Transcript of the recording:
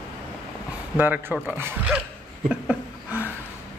Direct ഷോട്ടാണ്.